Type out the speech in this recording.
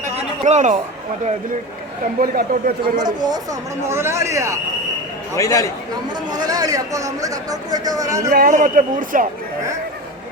നിങ്ങളാണോ മറ്റേ ഇതില് ടെമ്പോയിൽ കട്ടൗട്ട് വെച്ച പരിപാടി? നമ്മുടെ മുതലാളിയാ. നമ്മുടെ മുതലാളി. അപ്പൊ നമ്മള് കട്ടൗട്ട് വെക്കാൻ വരാൻ നീയാണ് മറ്റേ ബൂർഷ.